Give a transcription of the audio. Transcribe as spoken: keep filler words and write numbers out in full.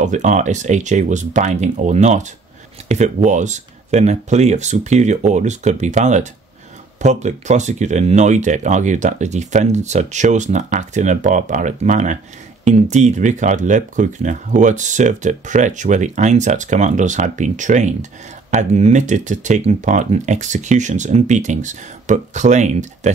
Of the R S H A was binding or not. If it was, then a plea of superior orders could be valid. Public Prosecutor Neudeck argued that the defendants had chosen to act in a barbaric manner. Indeed, Richard Lebkuchner, who had served at Pretzsch where the Einsatzkommandos had been trained, admitted to taking part in executions and beatings, but claimed that